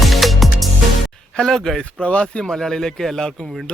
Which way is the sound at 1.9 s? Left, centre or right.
Left.